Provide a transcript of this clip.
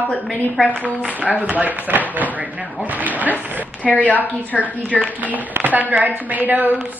Chocolate mini pretzels. I would like some of those right now, to be honest. Teriyaki turkey jerky, sun-dried tomatoes.